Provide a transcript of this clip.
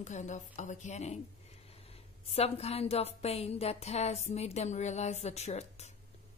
Kind of awakening, some kind of pain that has made them realize the truth.